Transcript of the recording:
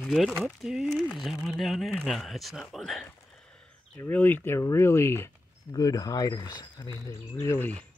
Good. Oh, is that one down there? No, it's not one. They're really good hiders. I mean, they're really